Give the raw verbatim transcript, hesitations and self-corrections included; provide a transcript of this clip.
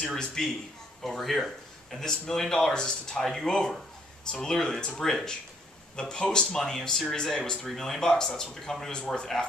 Series B over here. And this million dollars is to tide you over. So literally, it's a bridge. The post money of Series A was three million bucks. That's what the company was worth after.